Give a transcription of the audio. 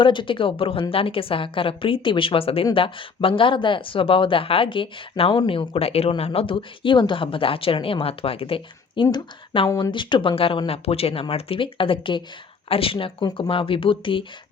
ಒಬ್ಬರ ಜೊತೆಗೆ ಒಬ್ಬರು ಹೊಂದಾಣಿಕೆ, ಸಹಕಾರ, ಪ್ರೀತಿ, ವಿಶ್ವಾಸದಿಂದ ಬಂಗಾರದ ಸ್ವಭಾವದ ಹಾಗೆ ನಾವು ನೀವು ಕೂಡ ಇರೋಣ ಅನ್ನೋದು ಈ ಒಂದು ಹಬ್ಬದ ಆಚರಣೆಯ ಮಹತ್ವ ಆಗಿದೆ. ಇಂದು ನಾವು ಒಂದಿಷ್ಟು ಬಂಗಾರವನ್ನು ಪೂಜೆಯನ್ನು ಮಾಡ್ತೀವಿ. ಅದಕ್ಕೆ ಅರಿಶಿನ, ಕುಂಕುಮ, ವಿಭೂತಿ.